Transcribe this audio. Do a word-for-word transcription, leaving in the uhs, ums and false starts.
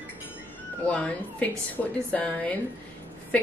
One, fixed foot design.